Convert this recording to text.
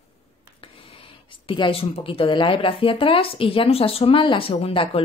Tiráis un poquito de la hebra hacia atrás y ya nos asoma la segunda